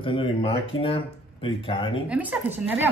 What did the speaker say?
Tenere in macchina per i cani. E mi sa che ce ne abbiamo.